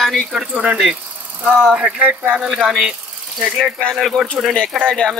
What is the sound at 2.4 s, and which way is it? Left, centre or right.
Speech, centre.